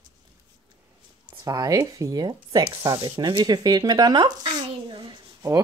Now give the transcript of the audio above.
2, 4, 6 habe ich, ne? Wie viel fehlt mir da noch? Eine.